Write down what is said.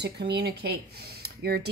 To communicate your